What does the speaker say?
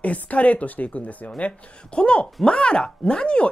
エスカレートしていくんですよね。このマーラ、何を